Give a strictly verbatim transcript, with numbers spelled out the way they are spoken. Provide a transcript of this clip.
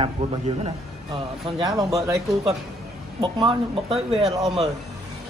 ប្រកួតរបស់យើងណា អឺសន្យាបងបើដៃគូគាត់បុកមកខ្ញុំបុកទៅវាល្អមើល។